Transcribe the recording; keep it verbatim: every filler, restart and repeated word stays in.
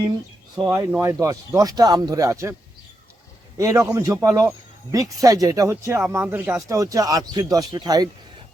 তিন ছয় নয় দশ, দশটা আম ধরে আছে। এরকম ঝোপালো বিগ সাইজে। এটা হচ্ছে আমাদের গাছটা হচ্ছে আট ফিট দশ ফিট হাইট।